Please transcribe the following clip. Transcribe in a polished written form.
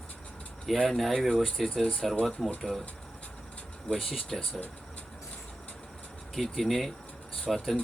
या न्यायव्यवस्थेचं सर्वात मोठं वैशिष्ट्य असं की तिने स्वातंत्र्य.